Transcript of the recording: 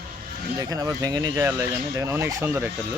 দেখেন আবার ভেঙে নিয়ে যায় আল্লাহ জানে। দেখেন অনেক সুন্দর একটা লুক।